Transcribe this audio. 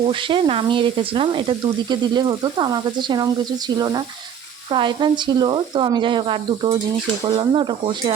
কষে নামিয়ে রেখেছিলাম। এটা দুদিকে দিলে হতো, তো আমার কাছে সেরকম কিছু ছিল না, ফ্রাই প্যান ছিল, তো আমি যাই হোক আর দুটো জিনিস এ করলাম না, ওটা কষে।